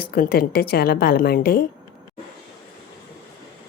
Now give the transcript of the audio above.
వేసుకుని తింటే చాలా బలమండి.